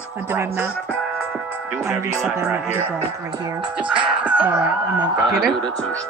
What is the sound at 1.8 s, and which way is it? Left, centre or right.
Speech, right.